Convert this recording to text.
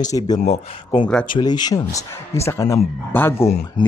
Savior mo, congratulations! Isa ka ng bagong